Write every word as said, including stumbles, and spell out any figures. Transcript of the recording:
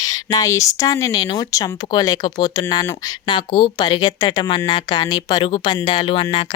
నా ఇష్టాన్ని నేను చంపుకోలేకపోతున్నాను. నాకు పరిగెత్తటం అన్నా కానీ, పరుగు పందాలు అన్నా.